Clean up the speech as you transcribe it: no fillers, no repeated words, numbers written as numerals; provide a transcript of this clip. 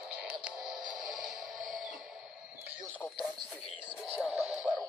Bioskop Trans TV spesial Tahun Baru.